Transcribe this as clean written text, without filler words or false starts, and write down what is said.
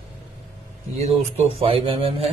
ये दोस्तों 5 mm है।